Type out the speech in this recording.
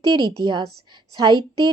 ইতিহাস। সাহিত্যের।